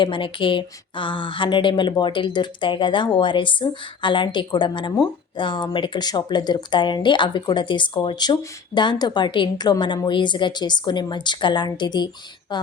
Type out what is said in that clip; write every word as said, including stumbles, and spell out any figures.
మనకి hundred ML bottle దొరుకుతాయి కదా ఓఆర్ఎస్, అలాంటివి కూడా మనము మెడికల్ షాప్లో దొరుకుతాయండి, అవి కూడా తీసుకోవచ్చు. దాంతోపాటు ఇంట్లో మనము ఈజీగా చేసుకునే మజ్జిగ లాంటిది.